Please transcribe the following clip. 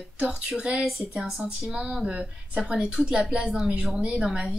torturait, c'était un sentiment de... Ça prenait toute la place dans mes journées, dans ma vie.